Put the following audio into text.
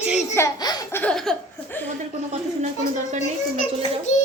তোমাদের কোনো কথা শোনার কোনো দরকার নেই, তোমরা চলে যাও।